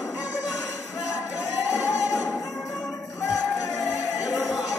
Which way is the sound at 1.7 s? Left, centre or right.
Left.